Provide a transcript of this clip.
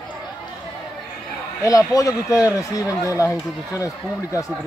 El apoyo que ustedes reciben de las instituciones públicas y privadas.